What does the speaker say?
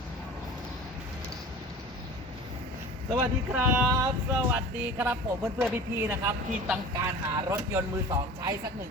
สวัสดีครับ สวัสดีครับผมเพื่อนๆพี่ๆนะครับ ที่ต้องการหารถยนต์มือสองใช้สักหนึ่ง